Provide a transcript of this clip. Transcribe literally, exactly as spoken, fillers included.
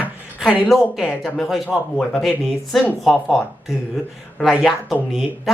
ใครในโลกแกจะไม่ค่อยชอบมวยประเภทนี้ ซึ่งครอฟอร์ดถือระยะตรงนี้ได้